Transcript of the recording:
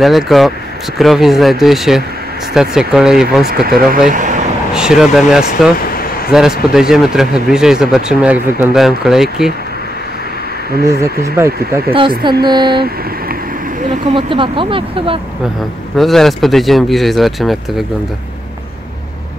Niedaleko Cukrowni znajduje się stacja kolei wąskotorowej Środa Miasto. Zaraz podejdziemy trochę bliżej, zobaczymy, jak wyglądają kolejki. On jest z jakiejś bajki, tak? To jest ten lokomotywa Tomek chyba? Aha. No zaraz podejdziemy bliżej, zobaczymy, jak to wygląda.